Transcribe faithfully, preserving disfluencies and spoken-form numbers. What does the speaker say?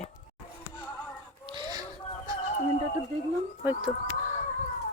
দেখলাম। ওই তো।